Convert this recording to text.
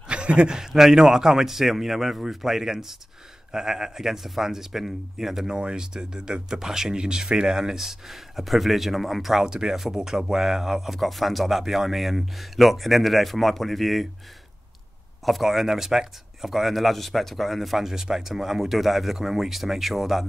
No, you know what? I can't wait to see them. You know, whenever we've played against the fans, it's been, you know, the noise, the passion. You can just feel it, and it's a privilege. And I'm proud to be at a football club where I've got fans like that behind me. And look, at the end of the day, from my point of view, I've got to earn their respect. I've got to earn the lads' respect. I've got to earn the fans' respect, and we'll do that over the coming weeks to make sure that